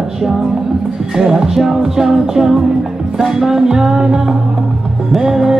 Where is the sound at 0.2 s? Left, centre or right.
Centre.